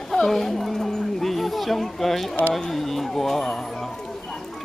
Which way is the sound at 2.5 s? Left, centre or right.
Centre.